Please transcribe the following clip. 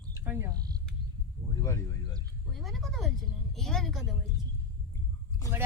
কোন জায়গা? ওই বাড়ি, ওই বাড়ি। ওই বাড়ির কথা বলছি না, এই বাড়ির কথা বলছি। এবারে।